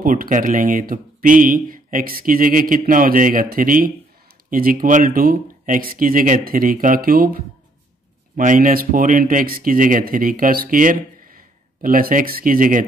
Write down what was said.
Put कर लेंगे। तो p x की जगह कितना हो जाएगा 3 is equal to x की जगह 3 का cube minus 4 into x की जगह 3 का square plus x की जगह।